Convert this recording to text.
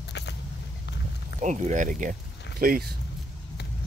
Don't do that again, please.